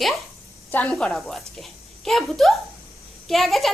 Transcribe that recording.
চান করাবো আজকে। কে ভুতু, কে আগে চান?